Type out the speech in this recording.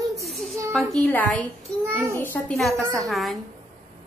Pangkilay, hindi siya tinatasahan.